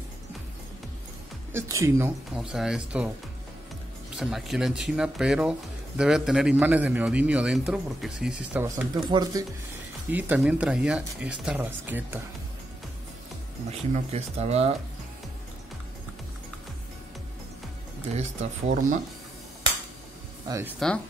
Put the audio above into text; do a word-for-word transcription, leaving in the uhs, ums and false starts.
Es chino, o sea, esto se maquila en China, pero debe tener imanes de neodimio dentro, porque sí, sí está bastante fuerte. Y también traía esta rasqueta. Imagino que estaba de esta forma. Ahí está.